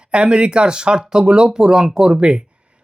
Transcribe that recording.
আমেরিকার স্বার্থগুলো পূরণ করবে।